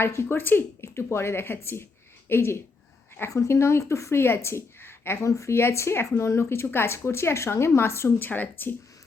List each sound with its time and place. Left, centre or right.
0.0 s speech: left
8.3 s speech: left